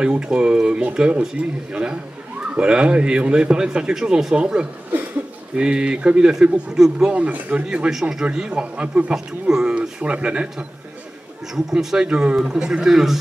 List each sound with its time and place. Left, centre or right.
0.0 s a man's voice: centre
7.2 s a man's voice: right
9.1 s a man's voice: centre
9.8 s speech: right
11.5 s a man's voice: centre